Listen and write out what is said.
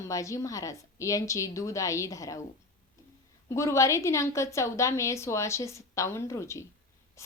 संभाजी महाराज यांची दूध आई धाराऊ. गुरुवारी दिनांक 14 मे 1657 रोजी.